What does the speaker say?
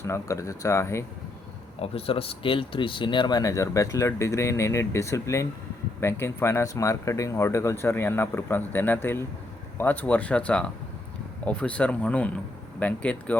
असणं गरजेचं आहे. Officer scale 3, senior manager, bachelor degree in any discipline, banking, finance, marketing, horticulture यांना preference देण्यात येईल. 5 वर्षाचा ऑफिसर म्हणून बँकेत किंवा.